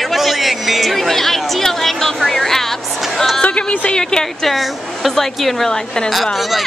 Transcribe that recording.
You're bullying me. Doing the ideal angle for your abs. So can we say your character was like you in real life then as well? After like